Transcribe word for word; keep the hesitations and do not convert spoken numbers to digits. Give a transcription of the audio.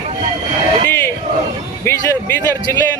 ಇಡೀ ಬೀಜ ಬೀದರ್ ಜಿಲ್ಲೆಯನ್ನು.